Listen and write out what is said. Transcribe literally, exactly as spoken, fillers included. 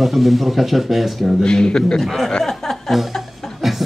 Dentro caccia e pesca, Daniele Piombo. Eh.